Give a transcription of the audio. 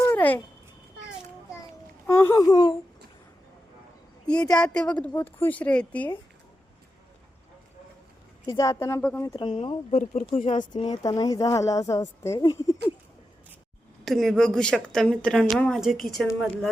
हो रहा है? ओहो. ये जाते वक्त बहुत खुश रहती है. ही जाताना बघा मित्रांनो, भरपूर खुश असते आणि येताना ही झाला असं असते. तुम्ही बघू शकता मित्रांनो, माझ्या किचन मधला.